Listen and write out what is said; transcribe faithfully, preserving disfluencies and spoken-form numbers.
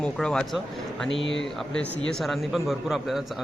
मोकळं व्हायचं आणि आपले सी ए सरांनी पण भरपूर आपल्याला.